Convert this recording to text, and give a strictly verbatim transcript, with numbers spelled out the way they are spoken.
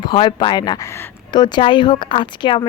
ভয় পায় না। তো যাই হোক, আজকে আমরা।